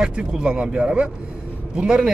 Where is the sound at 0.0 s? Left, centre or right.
Centre.